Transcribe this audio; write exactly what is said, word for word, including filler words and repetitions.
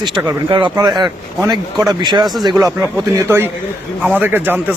চেষ্টা করবেন, কারণ আপনারা এক- অনেক কটা বিষয় আছে যেগুলো আপনারা প্রতিনিয়তই আমাদেরকে জানতে।